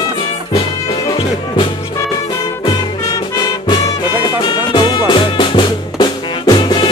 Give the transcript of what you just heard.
Pensé que estaba pisando uvas, ¿eh?